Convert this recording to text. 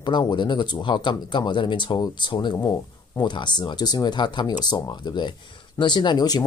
不然我的那个组号干嘛在那边抽那个莫塔斯嘛？就是因为他没有送嘛，对不对？那现在牛群。